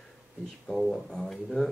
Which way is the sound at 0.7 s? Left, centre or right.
Centre.